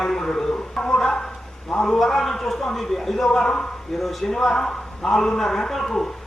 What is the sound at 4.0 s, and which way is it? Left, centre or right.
A man's voice, centre.